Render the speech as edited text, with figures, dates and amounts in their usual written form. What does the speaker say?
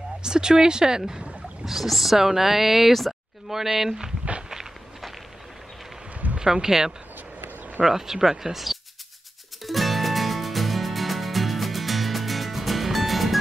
situation. This is so nice. Good morning from camp. We're off to breakfast.